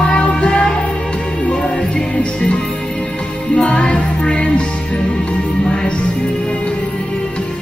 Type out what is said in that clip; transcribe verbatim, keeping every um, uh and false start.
While they were dancing, my friend stole my sweetheart.